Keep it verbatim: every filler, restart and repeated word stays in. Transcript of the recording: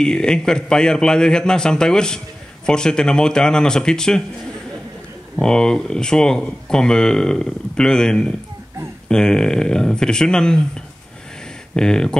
Einhvert bæjarblaðið hérna samdægurs, forsetinn á móti ananas á pítsu, og svo komu blöðin e, fyrir sunnan e,.